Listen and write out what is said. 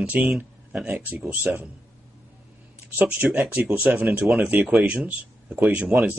19 and x equals 7. Substitute x equals 7 into one of the equations. Equation 1 is